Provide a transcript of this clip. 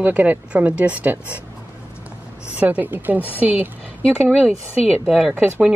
Look at it from a distance so that you can see, you can really see it better, because when